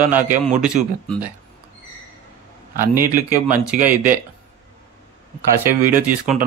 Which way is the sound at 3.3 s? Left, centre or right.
Centre.